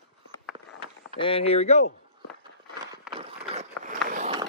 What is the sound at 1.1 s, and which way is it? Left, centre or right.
Speech, centre.